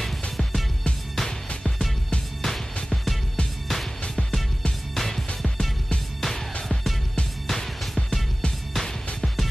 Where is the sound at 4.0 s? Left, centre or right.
Left.